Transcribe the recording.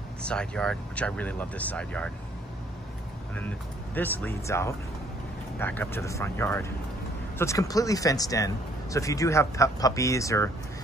Side yard, which I really love this side yard. And then this leads out back up to the front yard. So it's completely fenced in. So if you do have puppies or